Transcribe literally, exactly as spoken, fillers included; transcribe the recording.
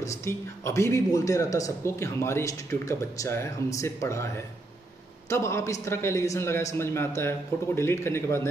ज़बरदस्ती अभी भी बोलते रहता सबको कि हमारे इंस्टीट्यूट का बच्चा है, हमसे पढ़ा है, तब आप इस तरह का एलिगेशन लगाए, समझ में आता है। फोटो को डिलीट करने के बाद।